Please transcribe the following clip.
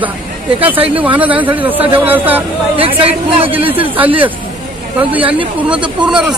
एका साईडने वाहनं जाण्यासाठी रस्ता ठेवला असता, एक साईड पूर्ण केली तरी चालली असती, परंतु यांनी पूर्ण ते पूर्ण रस्ता.